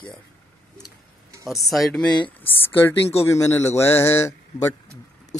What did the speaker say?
और साइड में स्कर्टिंग को भी मैंने लगवाया है, बट।